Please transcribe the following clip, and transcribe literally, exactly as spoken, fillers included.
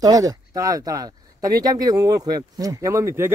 તળાજા. તળાજા તળાજા. તમે કેમ કીધું હું ઓળખું એમ? એમાં અમે ભેગા.